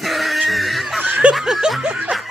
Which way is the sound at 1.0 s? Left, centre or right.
Right.